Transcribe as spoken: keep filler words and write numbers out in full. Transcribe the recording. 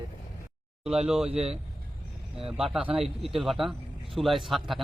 চুলাইলো ওই যে বাটা আছে না, ইটের ভাটা, চুলায় শাক থাকে।